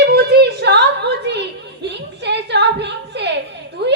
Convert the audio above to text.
বুঝি, সব বুঝি, হিংসে সব হিংসে। তুই।